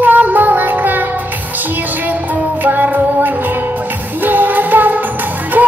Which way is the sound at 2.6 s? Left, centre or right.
Right.